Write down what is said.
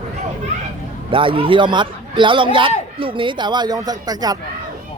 ได้อยู่ที่เรามัด แล้วลองยัดลูกนี้แต่ว่ายังสกัด